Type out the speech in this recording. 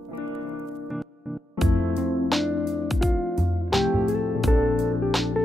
(no speech)